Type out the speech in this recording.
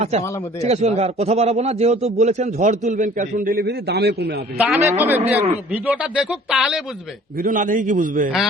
আচ্ছা ঠিক আছে সোহেল ভাই, আর কথা বাড়াবো না, যেহেতু বলেছেন ঝড় তুলবেন cash on delivery, দামে কমে আপনি। দামে কমে, ভিডিওটা দেখুক তাহলে বুঝবে। ভিডিও না দেখে কি বুঝবে? হ্যাঁ।